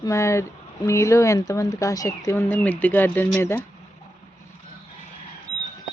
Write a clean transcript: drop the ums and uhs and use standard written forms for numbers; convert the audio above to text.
మరి మీలో ఎంతమందికి ఆసక్తి ఉంది మిద్దె గార్డెన్ మీద?